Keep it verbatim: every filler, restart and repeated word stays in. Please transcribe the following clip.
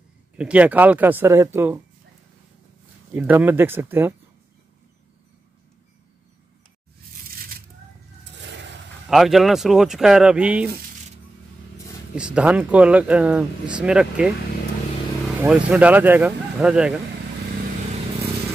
क्योंकि अकाल का असर है। तो ये ड्रम में देख सकते हैं आप, आग जलना शुरू हो चुका है। और अभी इस धान को अलग इसमें रख के और इसमें डाला जाएगा, भरा जाएगा।